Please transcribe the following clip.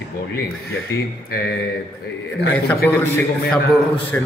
Την πόλη, γιατί ναι, θα μπορούσε.